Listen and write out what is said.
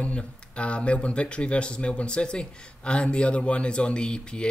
Melbourne Victory versus Melbourne City, and the other one is on the EPL.